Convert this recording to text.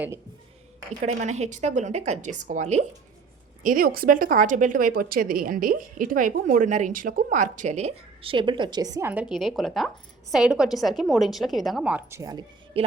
ఇక్కడ ఏమైనా హెచ్చు తగ్గులు ఉంటే కట్ చేసుకోవాలి. ఇది ఉక్స్ బెల్ట్ కాజా బెల్ట్ వైపు వచ్చేది అండి. ఇటువైపు 3.5 ఇంచులకు మార్క్ చేయాలి. షేప్ బెల్ట్ వచ్చేసి అందరికీ ఇదే కొలత. సైడ్కి వచ్చేసరికి 3 ఇంచులకు ఈ విధంగా మార్క్ చేయాలి. ఇలా.